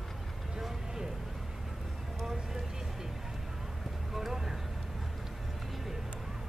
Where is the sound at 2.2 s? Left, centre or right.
Centre.